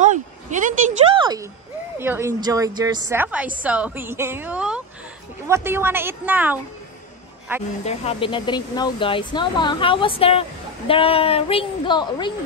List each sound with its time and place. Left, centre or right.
0.0 s a sound: right
2.0 s a woman's voice: centre
7.8 s speech: centre